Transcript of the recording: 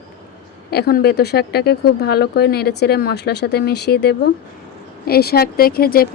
এখন বেতো শাকটাকে খুব ভালো করে নেড়েচেড়ে মশলার সাথে মিশিয়ে দেব। এই শাক দেখে যে